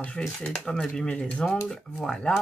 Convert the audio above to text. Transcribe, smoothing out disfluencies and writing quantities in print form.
Je vais essayer de ne pas m'abîmer les ongles. Voilà.